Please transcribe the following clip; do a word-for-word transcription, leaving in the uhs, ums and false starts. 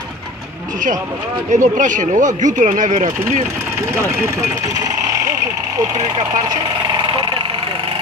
Чича, едно прашање, ова ѓутура најверојатно ли? Да, ѓутура. Колку отприлика парче? сто десет.